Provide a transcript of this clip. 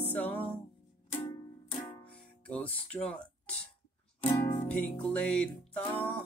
Song. Go strut, pink lady thong.